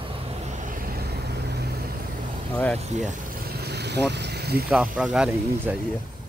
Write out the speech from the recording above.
Olha aqui, ó. Ponto de carro para Garanhuns aí, ó.